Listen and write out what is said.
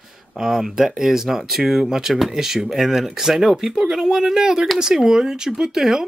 That is not too much of an issue. And then, because I know people are going to want to know, they're going to say, why didn't you put the helmet